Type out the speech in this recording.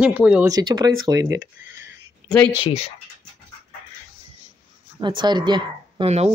Не понял вообще, что происходит, говорит. Зайчиш. А царь где? А, на